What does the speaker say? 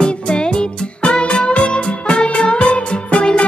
Diferit. Aio, aio, foi.